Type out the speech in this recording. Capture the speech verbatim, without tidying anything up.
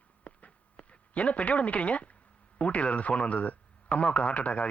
என்ன பெட்டியோட நிக்கிறீங்க? ஊட்டியில இருந்து ஃபோன் வந்தது. அம்மாவுக்கு ஹார்ட் அட்டாக்.